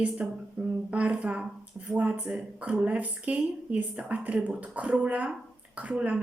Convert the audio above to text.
Jest to barwa władzy królewskiej, jest to atrybut króla, króla.